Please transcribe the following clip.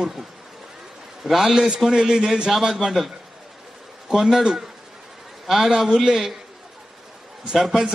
రాళ్ళు వేసుకొని వెళ్ళింది ఏది షాబాద్ మండల్ కొన్నాడు. ఆడ ఊళ్ళే సర్పంచ్.